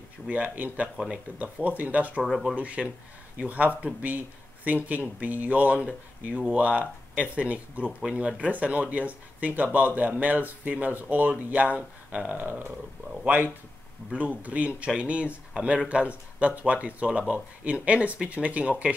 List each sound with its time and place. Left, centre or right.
0.3 s speech: right
2.2 s speech: centre
2.5 s speech: right
8.0 s speech: centre
12.4 s speech: right